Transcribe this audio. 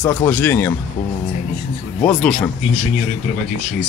С охлаждением воздушным. Инженеры, проводившие